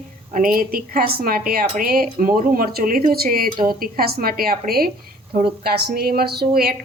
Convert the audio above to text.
અને તીખાસ માટે આપણે મોરું મરચું લીધું છે, તો તીખાસ માટે આપણે થોડુંક કાશ્મીરી મરચું એડ.